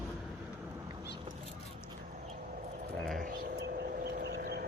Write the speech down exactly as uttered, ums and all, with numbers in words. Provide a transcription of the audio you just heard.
Nah.